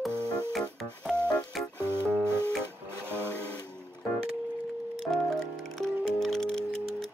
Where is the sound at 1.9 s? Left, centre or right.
Right.